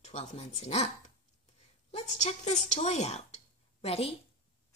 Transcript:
12 months and up. Let's check this toy out. Ready?